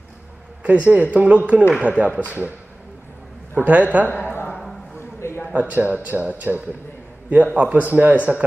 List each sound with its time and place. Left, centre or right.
0.7 s speech: right
3.6 s speech: right
5.5 s a man's voice: right